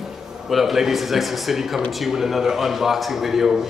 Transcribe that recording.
What up, ladies? It's XLCity coming to you with another unboxing video. We